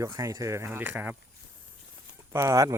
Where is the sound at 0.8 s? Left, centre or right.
Right.